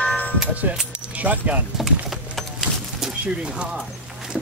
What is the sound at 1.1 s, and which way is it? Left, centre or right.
Speech, right.